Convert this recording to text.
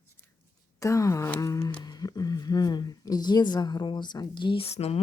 Та, угу. Є загроза, дійсно.